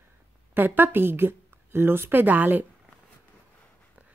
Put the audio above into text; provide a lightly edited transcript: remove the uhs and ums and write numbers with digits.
Peppa Pig, l'ospedale.